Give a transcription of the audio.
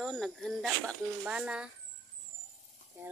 Naghanda pa akong bana.